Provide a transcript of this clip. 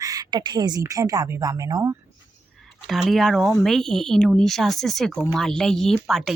တစ်ထည်စီဖြန့်ပြပေးပါမယ်နော်။ဒါလေးကတော့ Made in Indonesia စစ်စစ်ကိုမှလက်ရေးပါတိတ်။